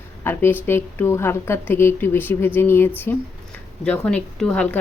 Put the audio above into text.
আর পেঁয়াজটা একটু হালকার থেকে একটু বেশি ভেজে নিয়েছি। যখন একটু হালকা